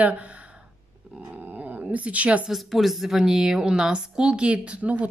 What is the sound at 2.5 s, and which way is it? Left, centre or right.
A woman's voice, centre.